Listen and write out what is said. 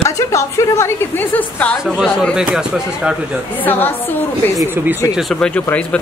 अच्छा, top sheet हमारी कितने से स्टार्ट हो जाती है? 125 रुपए के आसपास से स्टार्ट हो जाती है। 125 रुपए से। 120-25 रुपए जो प्राइस।